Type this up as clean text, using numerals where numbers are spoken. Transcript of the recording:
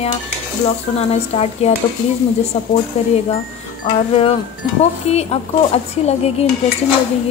Blogs बनाना start किया, तो please मुझे सपोर्ट करिएगा और होप कि आपको अच्छी लगेगी, इंटरेस्टिंग लगेगी।